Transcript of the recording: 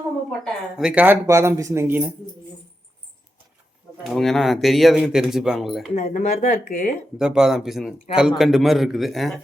போட்டேன். அதை காட்டு பாதாம் பிசுன்னு எங்கேன்னு. அவங்க ஏன்னா தெரியாதவங்க தெரிஞ்சுப்பாங்கல்ல. இந்த மாதிரி தான் இருக்கு. இந்த பாதாம் பிசுன்னு கல்கண்டு மாதிரி இருக்குது.